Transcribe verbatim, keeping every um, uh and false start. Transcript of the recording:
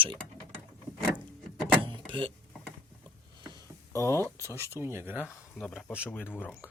Pompy. O, coś tu nie gra. Dobra, potrzebuję dwóch rąk.